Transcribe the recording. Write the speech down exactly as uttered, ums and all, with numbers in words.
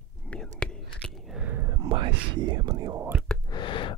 Менгрийский массивный орк.